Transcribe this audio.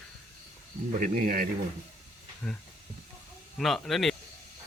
มันบ่เห็นง่ายๆที่มัน เนาะแล้วนี่